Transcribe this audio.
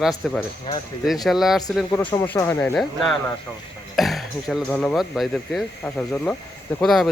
আসতে পারে। হ্যাঁ, ঠিক। তো ইনশাল্লাহ আসছিলেন, কোনো সমস্যা হয় নাই না? না না, সমস্যা নেই। ইনশাল্লাহ ধন্যবাদ ভাইদেরকে আসার জন্য। তো খোদা হাফেজ।